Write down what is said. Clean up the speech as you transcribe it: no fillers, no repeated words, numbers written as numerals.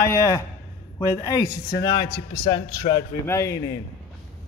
With 80 to 90% tread remaining.